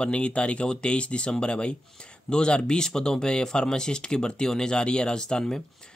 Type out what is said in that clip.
भरने की तारीख है वो 23 दिसंबर है भाई। 2020 पदों पे फार्मासिस्ट की भर्ती होने जा रही है राजस्थान में।